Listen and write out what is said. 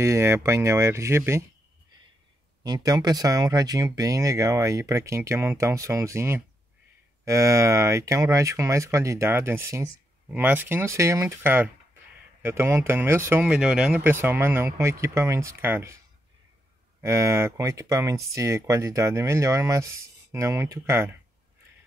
É painel RGB. Então, pessoal, é um radinho bem legal aí para quem quer montar um sonzinho e quer um rádio com mais qualidade assim, mas que não seja muito caro. Eu tô montando meu som, melhorando, pessoal, mas não com equipamentos caros. Com equipamentos de qualidade melhor, mas não muito caro.